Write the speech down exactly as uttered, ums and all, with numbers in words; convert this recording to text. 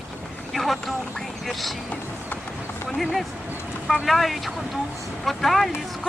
Його думки й вірші. Вони не збавляють ходу, бо далі.